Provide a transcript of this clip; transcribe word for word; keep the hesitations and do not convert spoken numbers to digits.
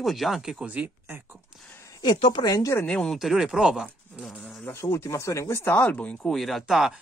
Già anche così, ecco. E Top Ranger ne è un'ulteriore prova, la, la sua ultima storia in quest'album, in cui in realtà.